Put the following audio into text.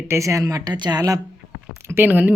పెట్టేసాను అనమాట. చాలా పెయిన్ ఉంది.